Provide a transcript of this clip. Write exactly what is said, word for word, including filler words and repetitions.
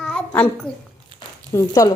আমি হুম, চলো।